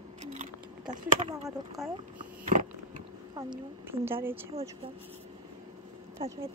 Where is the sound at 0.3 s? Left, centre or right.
Centre.